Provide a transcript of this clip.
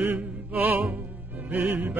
Mi.